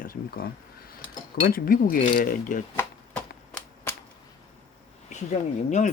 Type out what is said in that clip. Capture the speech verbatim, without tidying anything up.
않습니까? 그만큼 미국의 이제 시장에 영향을.